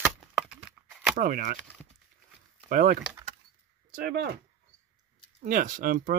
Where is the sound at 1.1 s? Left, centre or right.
Right.